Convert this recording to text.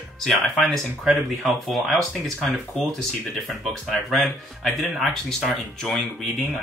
So yeah, I find this incredibly helpful. I also think it's kind of cool to see the different books that I've read. I didn't actually start enjoying reading.